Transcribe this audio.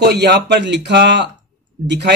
को यहाँ पर लिखा दिखाई।